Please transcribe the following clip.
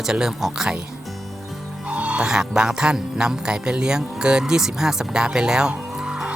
จะเริ่มออกไข่ แต่หากบางท่านนำไก่ไปเลี้ยงเกิน 25 สัปดาห์ไปแล้ว